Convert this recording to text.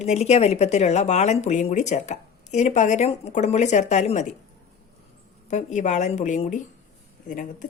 നെല്ലിക്ക വലിപ്പത്തിലുള്ള വാളൻ പുളിയും കൂടി ചേർക്കാം. ഇതിന് പകരം കുടംപുളി ചേർത്താലും മതി. അപ്പം ഈ വാളൻ പുളിയും കൂടി ഇതിനകത്ത്